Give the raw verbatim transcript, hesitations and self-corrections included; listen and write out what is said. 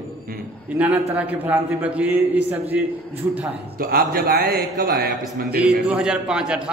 हम्म। ये नाना तरह के भ्रांति, बाकी ये सब जी झूठा है। तो आप जब आए, कब आए आप इस मंदिर में? दो हज़ार पाँच।